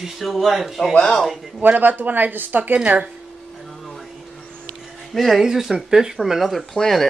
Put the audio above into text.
She's still alive. She Oh, wow. What about the one I just stuck in there? I don't know. I ain't looking at that. Man, these are some fish from another planet.